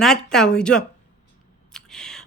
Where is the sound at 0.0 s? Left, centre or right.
Centre.